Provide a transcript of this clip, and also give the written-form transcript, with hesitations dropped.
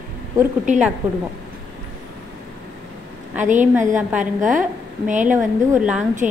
ஒரு குட்டி லாக் போடுவோம். அதே மாதிரி தான் பாருங்கள், மேலே வந்து ஒரு லாங் செயின்.